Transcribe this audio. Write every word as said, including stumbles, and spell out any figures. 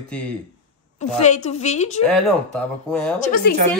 Tá. Feito vídeo. É, não, tava com ela. Tipo assim, se ele